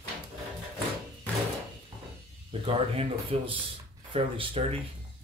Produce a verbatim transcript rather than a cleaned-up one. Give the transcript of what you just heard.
The guard handle feels fairly sturdy.